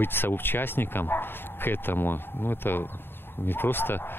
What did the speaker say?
Быть соучастником к этому, ну, это не просто.